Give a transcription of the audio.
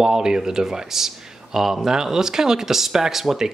Quality of the device. Now let's kind of look at the specs, what they